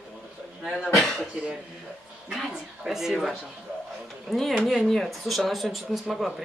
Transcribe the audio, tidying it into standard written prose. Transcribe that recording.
Наверное, вас потеряли. Катя. Спасибо. Не, нет. Слушай, она сегодня что-то не смогла.